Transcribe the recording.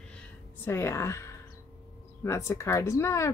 So yeah, that's a card. Isn't that a